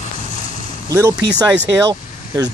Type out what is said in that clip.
Little pea-sized hail. There's